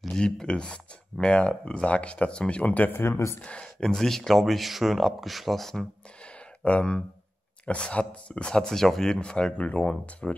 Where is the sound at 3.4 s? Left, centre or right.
Left.